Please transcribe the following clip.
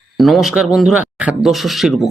নমস্কার বন্ধুরা, খাদ্যশস্যের।